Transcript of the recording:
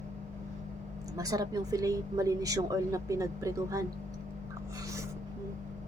Masarap yung fillet, malinis yung oil na pinagprituhan.